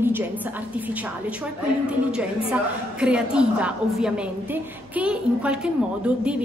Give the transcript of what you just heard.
Intelligenza artificiale, cioè quell'intelligenza creativa ovviamente, che in qualche modo deve